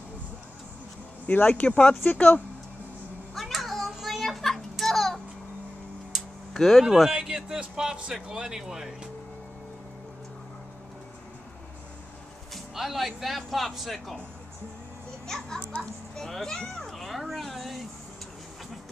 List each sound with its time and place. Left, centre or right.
1.2 s speech: left
3.3 s a sound: centre
6.1 s tick-tock: centre
6.5 s speech: centre
6.8 s speech: centre
7.2 s a sound: centre
8.1 s speech: centre
12.5 s speech: centre
15.2 s a child's voice: centre